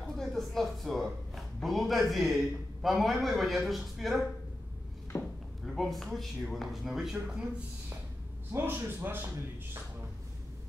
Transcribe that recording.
Откуда это словцо? Блудодей. По-моему, его нет у Шекспира. В любом случае, его нужно вычеркнуть. Слушаюсь, Ваше Величество.